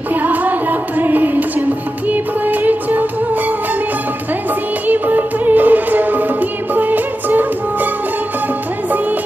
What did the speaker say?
प्यारा परचम ये परचमों में अजीम परचम, ये परचमों में अजीम।